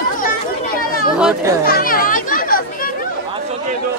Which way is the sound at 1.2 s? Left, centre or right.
Centre.